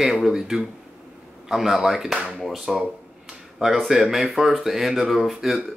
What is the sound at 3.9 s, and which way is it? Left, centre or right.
Speech, centre.